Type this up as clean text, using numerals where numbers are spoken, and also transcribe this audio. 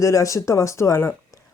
ഇതൊരു അശുദ്ധ വസ്തുവാണ്.